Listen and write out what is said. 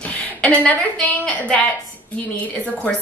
And another thing that you need is, of course,